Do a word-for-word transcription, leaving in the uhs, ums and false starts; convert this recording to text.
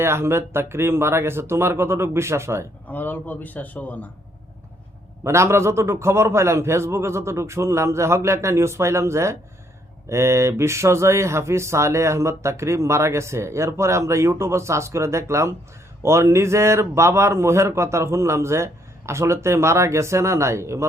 আহমেদ তাকরিম মারা গেছে, তোমার কতটুকু বিশ্বাস হয়? আমার অল্প বিশ্বাস হবো না। মানে আমরা যতটুকু খবর পাইলাম, ফেসবুকে যতটুকু শুনলাম যে হগলে একটা নিউজ পাইলাম যে এ, বিশ্বজয়ী হাফিজ সালেহ আহমদ তাকরিম মারা গেছে। এরপরে আমরা ইউটিউবে সার্চ করে দেখলাম, ওর নিজের বাবার মুহের কথা শুনলাম যে আসলে তে মারা গেছে না নাই।